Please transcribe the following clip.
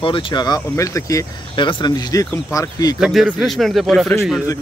چې هغه اومیل ته کې هغه سره نږدې کوم پارک وي، کوم د ریفریشمنټ لپاره.